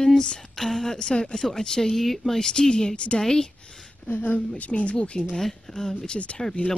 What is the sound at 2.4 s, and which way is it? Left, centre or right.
Speech, centre.